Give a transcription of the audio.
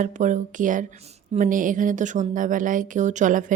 তারপরেও কি আর, মানে এখানে তো সন্ধ্যাবেলায় কেউ চলাফেরা।